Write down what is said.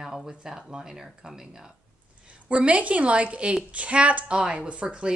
Now with that liner coming up. We're making like a cat eye for Cleo.